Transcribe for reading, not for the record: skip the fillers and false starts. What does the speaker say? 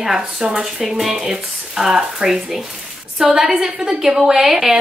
They have so much pigment, it's crazy. So that is it for the giveaway, and